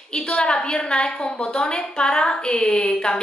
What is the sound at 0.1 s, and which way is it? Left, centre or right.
A woman's voice, left.